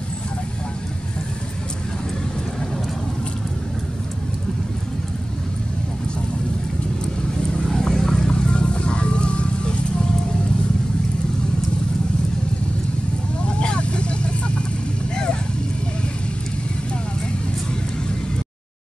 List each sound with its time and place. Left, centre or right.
7.5 s vehicle: left
7.9 s music: left
13.5 s vehicle: left